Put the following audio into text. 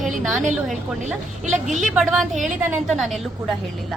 ಹೇಳಿ ನಾನೆಲ್ಲೂ ಹೇಳ್ಕೊಂಡಿಲ್ಲ. ಇಲ್ಲ ಗಿಲ್ಲಿ ಬಡವ ಅಂತ ಹೇಳಿದಾನೆ ಅಂತ ನಾನೆಲ್ಲೂ ಕೂಡ ಹೇಳಿಲ್ಲ.